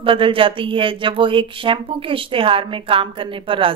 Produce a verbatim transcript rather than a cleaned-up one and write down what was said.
बदल जाती है जब वो एक शैम्पू के इश्तेहार में काम करने पर राजी।